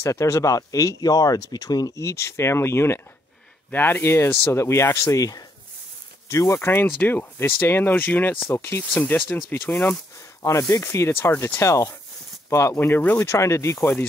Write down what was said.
That there's about 8 yards between each family unit. That is so that we actually do what cranes do. They stay in those units, they'll keep some distance between them. On a big feed, it's hard to tell, but when you're really trying to decoy these